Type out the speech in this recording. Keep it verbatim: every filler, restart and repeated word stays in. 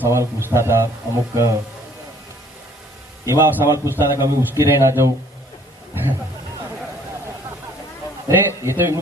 સવાલ પૂછતા હતા, અમુક અ, એવા સવાલ પૂછતા હતા કે અમે ઉશ્કેરાઈ ના જવું. અરે, એ તો એમનું.